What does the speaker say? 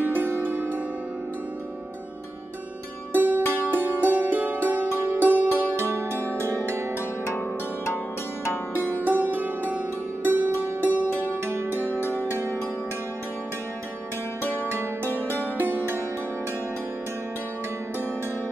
(no speech)